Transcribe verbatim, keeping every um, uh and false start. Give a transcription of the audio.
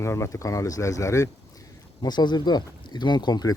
Hörmətli kanal izləyiciləri. Masazırda idman kompleksi.